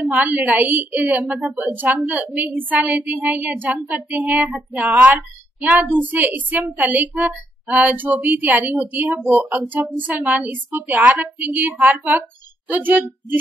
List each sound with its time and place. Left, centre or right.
0.0 s a woman's voice: right